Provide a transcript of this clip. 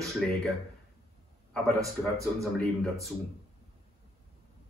Rückschläge, aber das gehört zu unserem Leben dazu.